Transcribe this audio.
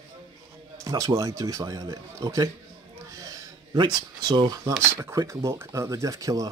That's what I'd do if I had it. Okay? Right, so that's a quick look at the Deffkilla